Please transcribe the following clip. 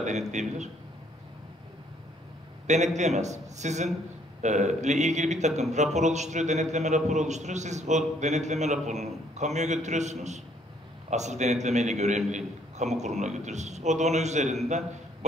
Denetleyebilir? Denetleyemez. Sizin ile ilgili bir takım rapor oluşturuyor, denetleme raporu oluşturuyor. Siz o denetleme raporunu kamuya götürüyorsunuz. Asıl denetlemeyle görevli kamu kurumuna götürüyorsunuz. O da onun üzerinden.